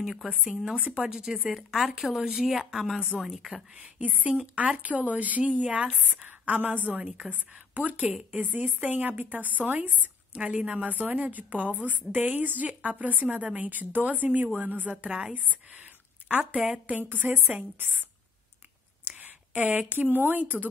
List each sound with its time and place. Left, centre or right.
0.2 s speech: right
1.0 s a woman's voice: centre
3.7 s speech: right
6.0 s a woman's voice: right
17.0 s a woman's voice: right
19.0 s speech: right